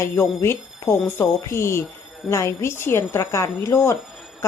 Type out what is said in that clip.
ยงวิทย์ พงโสภี นายวิเชียร ตระการวิโรจน์